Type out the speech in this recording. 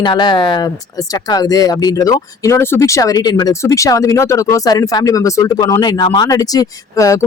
Stuck ஆகுது அப்படின்றதும், இன்னொரு சுபிக்ஷாவை ரீட்டைன் பண்றது. சுபிக்ஷா வந்து வினோத்தோட க்ளோஸ் ஆருன்னு ஃபேமிலி மெம்பர் சொல்லிட்டு போனோன்னே நான் நடிச்சு.